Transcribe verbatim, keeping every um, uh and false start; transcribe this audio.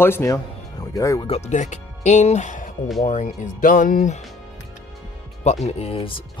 Close now. There we go, we've got the deck in, all the wiring is done. Button is